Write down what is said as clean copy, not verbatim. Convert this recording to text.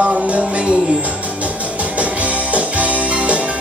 To me.